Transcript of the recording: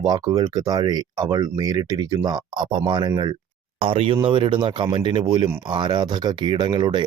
വാക്കുകൾക്ക് താഴെ അവൾ നേരിട്ടിരിക്കുന്ന അപമാനങ്ങൾ. അറിയുന്നവരിടുന്ന കമന്റിന് പോലും ആരാധക കീടങ്ങളുടെ.